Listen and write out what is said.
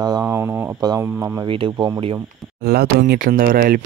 தான் ஆகணும். அப்போ தான் நம்ம வீட்டுக்கு போக முடியும். நல்லா தூங்கிட்டு இருந்தவரை எழுப்பி.